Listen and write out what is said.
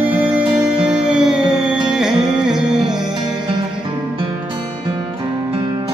(no speech)